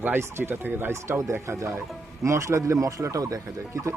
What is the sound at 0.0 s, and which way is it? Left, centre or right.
Speech, right.